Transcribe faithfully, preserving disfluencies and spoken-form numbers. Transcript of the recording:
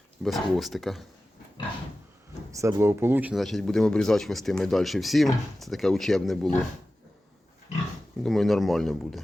Без хвостика. Все благополучно, значить, будемо обрізати хвости ми далі всім. Це таке учебне було. Думаю, нормально буде.